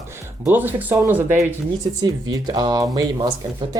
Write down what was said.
Було зафіксовано за 9 місяців від May Mask NFT.